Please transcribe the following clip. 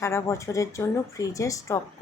সারা বছরের জন্য ফ্রিজে স্টক।